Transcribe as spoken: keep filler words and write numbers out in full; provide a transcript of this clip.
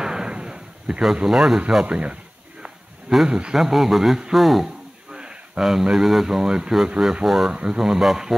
Because the Lord is helping us. This is simple, but it's true. And maybe there's only two or three or four, there's only about four.